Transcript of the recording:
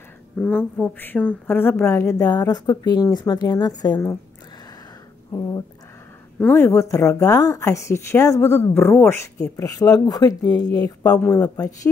Ну, в общем, разобрали, да, раскупили, несмотря на цену. Вот. Ну и вот рога, а сейчас будут брошки прошлогодние. Я их помыла, почистила.